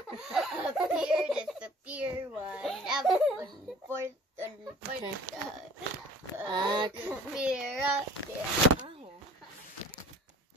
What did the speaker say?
Appear, disappear, one up, one fourth, one fourth. Okay. Disappear, appear. Ow.